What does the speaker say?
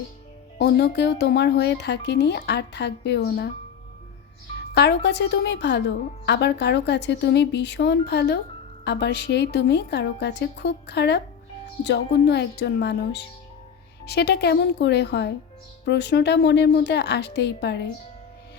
অন্য কেউ তোমার হয়ে থাকেনি আর থাকবেও না। কারো কাছে তুমি ভালো, আবার কারো কাছে তুমি ভীষণ ভালো, আবার সেই তুমি কারো কাছে খুব খারাপ, জঘন্য একজন মানুষ। সেটা কেমন করে হয়? প্রশ্নটা মনের মধ্যে আসতেই পারে।